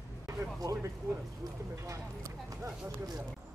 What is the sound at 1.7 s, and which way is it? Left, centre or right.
Speech, right.